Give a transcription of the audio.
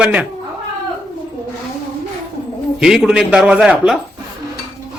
कन्या, हे इकडून एक दरवाजा आहे आपला.